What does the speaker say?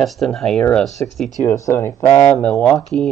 Keston Hiura, 62 of 75, Milwaukee.